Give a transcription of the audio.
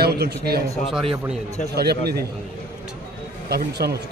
वो जल चुकी है। वो सारी अपनी है जी। सारी अपनी थी, काफ़ी नुकसान हो चुका।